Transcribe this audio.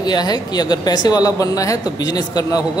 गया है कि अगर पैसे वाला बनना है तो बिजनेस करना होगा।